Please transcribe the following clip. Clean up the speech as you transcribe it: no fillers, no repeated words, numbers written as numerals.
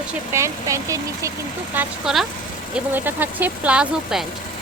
হচ্ছে প্যান্ট, প্যান্টের নিচে কিন্তু কাজ করা এবং এটা থাকছে প্লাজো প্যান্ট।